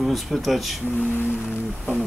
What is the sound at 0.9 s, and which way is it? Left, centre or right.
Music, left.